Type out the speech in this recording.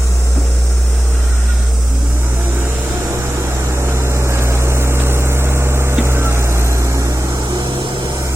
(no speech)